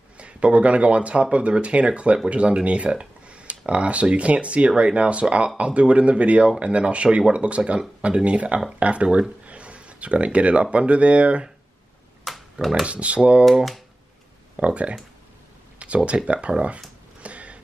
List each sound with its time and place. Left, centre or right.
0.2 s speech: right
12.3 s pig: centre
12.8 s speech: right
14.6 s speech: right
17.2 s a sound: right